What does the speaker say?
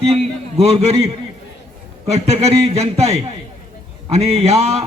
गोरगरीब कष्टकरी जनता आहे आणि या.